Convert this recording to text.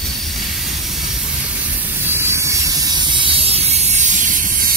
(no speech)